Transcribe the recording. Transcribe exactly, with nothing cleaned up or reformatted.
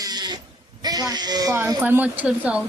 काय काय मच्छर चाव.